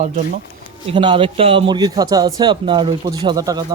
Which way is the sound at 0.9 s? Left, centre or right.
Right.